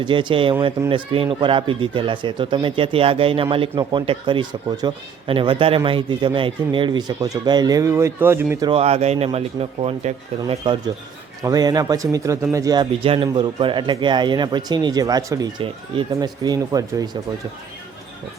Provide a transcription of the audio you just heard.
જે છે એ હું તમને સ્ક્રીન ઉપર આપી દીધેલા છે, તો તમે ત્યાંથી આ ગાયના માલિકનો કોન્ટેક્ટ કરી શકો છો અને વધારે માહિતી તમે અહીંથી મેળવી શકો છો. ગાય લેવી હોય તો જ મિત્રો આ ગાયના માલિકનો કોન્ટેક્ટ તમે કરજો. હવે એના પછી મિત્રો, તમે જે આ બીજા નંબર ઉપર, એટલે કે આ એના પછીની જે વાછડી છે એ તમે સ્ક્રીન ઉપર જોઈ શકો છો.